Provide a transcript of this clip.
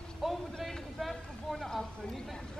Overdreven gevecht van voor naar achter. Niet dat je